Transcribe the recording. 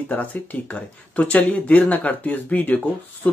तरह से ठीक करें। तो चलिए देर न करते हुए इस वीडियो को शुरू।